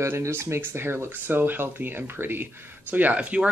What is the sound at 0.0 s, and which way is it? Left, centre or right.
Speech, right.